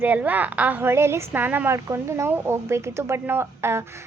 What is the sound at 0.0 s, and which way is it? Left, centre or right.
A woman's voice, right.